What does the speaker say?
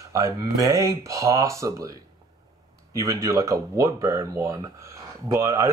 I may possibly even do like a Woodburn one, but I